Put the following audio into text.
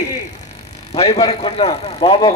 భయపడకున్న బాబు.